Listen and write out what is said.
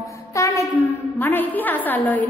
కానీ మన ఇతిహాసాల్లో.